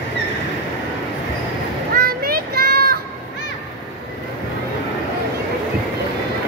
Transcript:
Amigo!